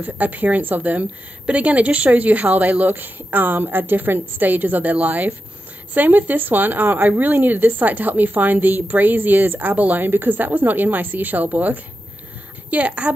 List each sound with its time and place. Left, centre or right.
0.0 s a woman's voice: right